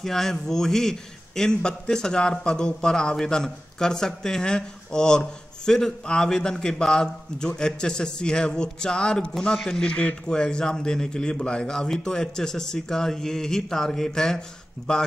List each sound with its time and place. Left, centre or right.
0.0 s a man's voice: centre